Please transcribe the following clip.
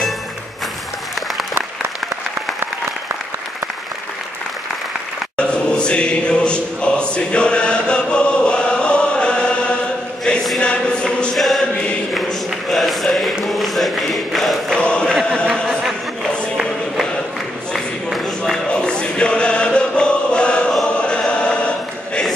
Matosinhos, ó Senhora da Boa Hora, ensinai-nos os caminhos para sairmos daqui para fora. Ó Senhor de Matosinhos, ó Senhora da Boa Hora.